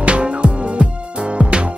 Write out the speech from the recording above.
(no speech)